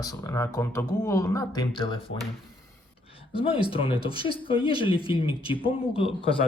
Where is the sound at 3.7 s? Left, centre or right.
Left.